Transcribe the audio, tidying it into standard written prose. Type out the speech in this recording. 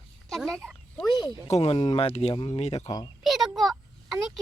จับได้อุ้ย กุ้งมันมาทีเดียวมันมีแต่ขอ พี่ตะโกะอันนี้